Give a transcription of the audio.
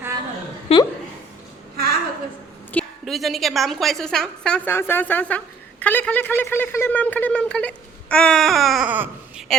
হুম? দুইজনীকে মাম খুৱাইছোঁ। চাওঁ চাওঁ চাওঁ চাওঁ চাওঁ চাওঁ। খালে খালে খালে খালে খালে, মাম খালে, মাম খালে। অঁ।